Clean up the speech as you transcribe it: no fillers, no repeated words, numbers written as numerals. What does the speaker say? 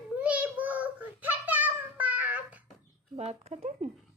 नींबू खत्म बात। बात खत्म।